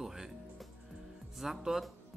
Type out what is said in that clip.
Tuổi Giáp Tuất.